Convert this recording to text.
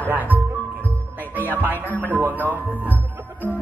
ได้ แต่อย่าไปนะมันห่วงน้อง